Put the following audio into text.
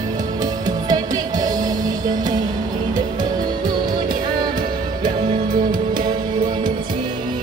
再没有一个美丽的姑娘，让我不敢忘记。